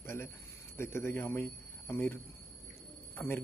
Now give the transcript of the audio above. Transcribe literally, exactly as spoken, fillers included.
पहले देखते थे कि हम ही अमीर अमीर।